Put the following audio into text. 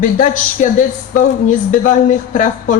By dać świadectwo niezbywalnych praw.